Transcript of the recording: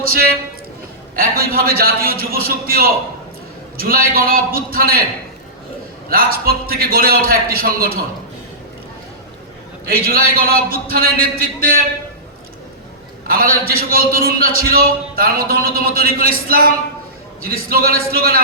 হচ্ছে, একইভাবে জাতীয় যুব শক্তিও জুলাই গণ অভ্যুত্থানের রাজপথ থেকে গড়ে ওঠা একটি সংগঠন। এই জুলাই গণ অভ্যুত্থানের নেতৃত্বে আমাদের যে সকল তরুণরা ছিল তার মধ্যে অন্যতম তরিকুল ইসলাম, যিনি স্লোগানে স্লোগানে।